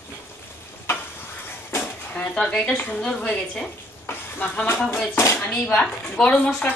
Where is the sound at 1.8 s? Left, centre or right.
Left.